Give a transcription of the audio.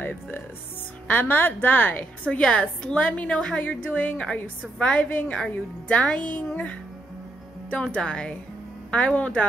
this. I might die. So yes, let me know how you're doing. Are you surviving? Are you dying? Don't die. I won't die.